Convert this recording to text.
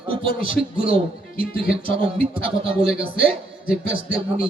উপনিষদগুলো কিন্তু এখানে চরম মিথ্যা কথা বলে গেছে যে ব্যাসদেব মুনি।